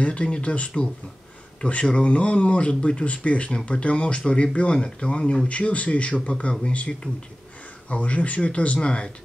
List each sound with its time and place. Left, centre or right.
0.0 s speech: left
5.5 s speech: left